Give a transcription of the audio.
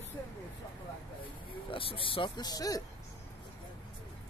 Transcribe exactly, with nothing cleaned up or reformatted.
That's some sucker shit.